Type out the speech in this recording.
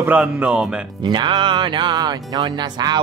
Soprannome. No, no, nonna.